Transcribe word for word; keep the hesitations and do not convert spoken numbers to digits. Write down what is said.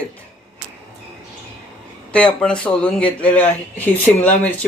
ते आपण सोलून घेतलेले आहे. ही सिमला मिरची.